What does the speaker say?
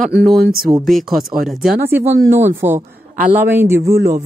Not known to obey court orders. They are not even known for allowing the rule of